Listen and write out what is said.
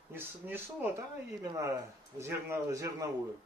Не солод, а именно зерновую.